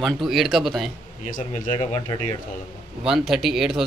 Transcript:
128 का बताएं। ये सर मिल जाएगा 138,000 में। 138,000।